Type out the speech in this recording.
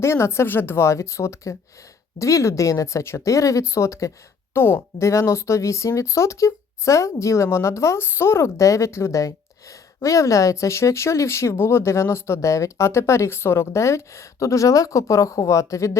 Людина – це вже 2%, дві людини – це 4%, то 98% – це ділимо на 2 – 49 людей. Виявляється, що якщо лівшів було 99, а тепер їх 49, то дуже легко порахувати від